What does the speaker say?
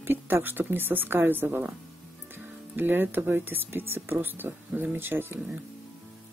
Так, чтобы не соскальзывало. Для этого эти спицы просто замечательные.